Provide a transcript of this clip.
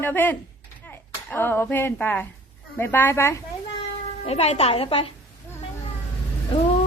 Open เออ open ไป bye bye ไป bye bye. Bye bye ต่ายแล้วไป โอ้